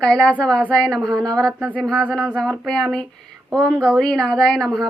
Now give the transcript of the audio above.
కైలాసవాసాయ నమః. నవరత్న సింహాసనం సమర్పయామి. ఓం గౌరీనాథాయ నమః.